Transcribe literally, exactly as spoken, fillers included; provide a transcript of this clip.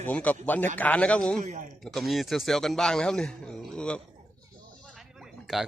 ผมกับบรรยากาศนะครับผมแล้วก็มีเซลล์กันบ้างนะครับนี่โอ้โหครับ การ